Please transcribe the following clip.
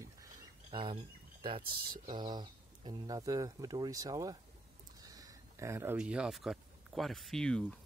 That's another Midorisawa. And over here I've got quite a few.